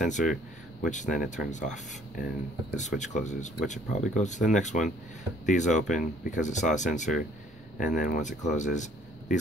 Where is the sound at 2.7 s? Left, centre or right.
Left.